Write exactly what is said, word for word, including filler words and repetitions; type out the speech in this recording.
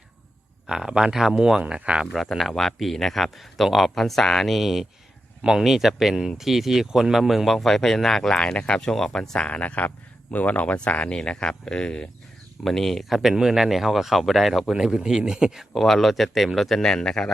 อ่าบ้านท่าม่วงนะครับ รัตนวาปีนะครับ ตรงออกพรรษานี่ มองนี่จะเป็นที่ที่คนมาเมืองบั้งไฟพญานาคหลายนะครับ ช่วงออกพรรษานะครับเมื่อวันออกพรรษานี่นะครับเออ มื่อนี้ถ้าเป็นมื้อนั้นเนี่ยเขาก็เข้าไปได้ดอกในพื้นที่นี้ เพราะว่ารถจะเต็มรถจะแน่นนะครับ